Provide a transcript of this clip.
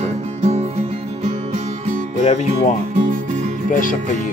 Whatever you want. Special for you.